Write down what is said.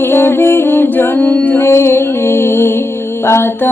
জন্যে।